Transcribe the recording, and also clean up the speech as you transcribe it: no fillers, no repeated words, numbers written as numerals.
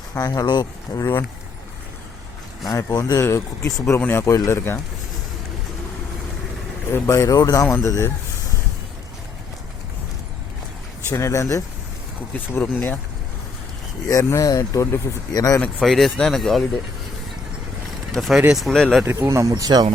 Hi, hello everyone. நான் இப்போ வந்து குக்கி சுப்பிரமணியா கோயிலில் இருக்கேன். பை ரோடு தான் வந்தது. சென்னையிலேருந்து குக்கி சுப்பிரமணியா ஏற்கனவே 25th. ஏன்னா எனக்கு 5 டேஸ் தான் எனக்கு ஹாலிடே. இந்த 5 டேஸ்க்குள்ளே எல்லா ட்ரிப்பும் நான் முடிச்சாகணும்.